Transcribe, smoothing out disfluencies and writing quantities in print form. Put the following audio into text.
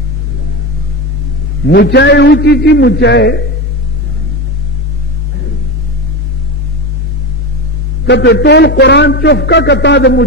مچای اوچی چی مچای ته په ټول قرآن چوف کا کتا د.